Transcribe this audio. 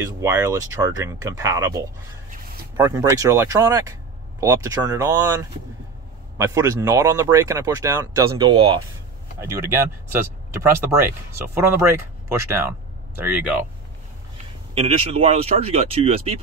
Is wireless charging compatible. Parking brakes are electronic. Pull up to turn it on. My foot is not on the brake and I push down, it doesn't go off. I do it again. It says depress the brake. So foot on the brake, push down. There you go. In addition to the wireless charger, you got two USB